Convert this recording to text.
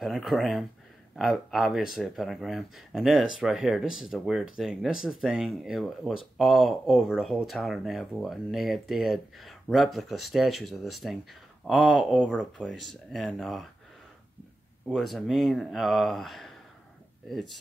Pentagram, obviously a pentagram. And this right here, this is the weird thing. This is the thing, it was all over the whole town of Navoor, and they had replica statues of this thing all over the place. And what does it mean? It's